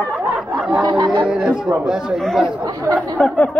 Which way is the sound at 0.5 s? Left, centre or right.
Centre.